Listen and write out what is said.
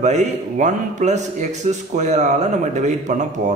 By 1 plus X ஸ்கொயரால் நம்ம divide பண்ண போகிறோம்.